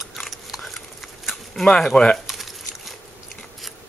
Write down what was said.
うまい、これ。